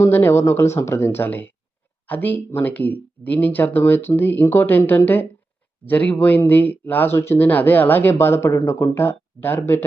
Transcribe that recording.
ఉందని ఎవరినొకరిని సంప్రదించాలి. అది మనకి దీని నుంచి అర్థమవుతుంది. ఇంకోటి ఏంటంటే జరిగిపోయింది, లాస్ వచ్చిందని అదే అలాగే బాధపడి ఉండకుండా డార్బెట్.